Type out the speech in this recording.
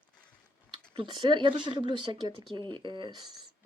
Тут сир. Я дуже люблю всякі такі.